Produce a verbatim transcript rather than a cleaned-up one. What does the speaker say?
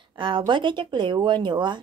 À, với cái chất liệu nhựa.